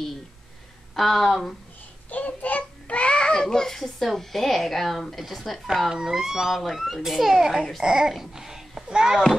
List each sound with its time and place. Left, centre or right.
0.9 s speech: centre
2.0 s child singing: left; by 4.1 s centre
4.2 s speech: centre
5.9 s a child's voice: centre
8.2 s babbling: centre
8.8 s a child's voice: centre